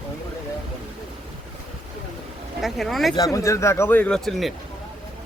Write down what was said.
দেখেন, অনেক সুন্দর। এখন যেটা দেখাবো এগুলো হচ্ছে নেট।